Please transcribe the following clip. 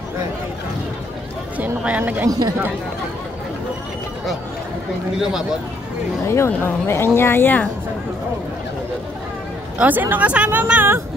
Sino kaya nag-anyaya? Oh, hindi ka umabot? Ayun, oh, may anyaya. Oh, sino kasama mo?